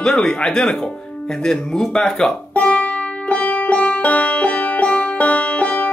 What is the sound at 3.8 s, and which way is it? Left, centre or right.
Music, left.